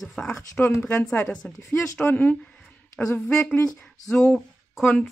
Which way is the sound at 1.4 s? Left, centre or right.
Left.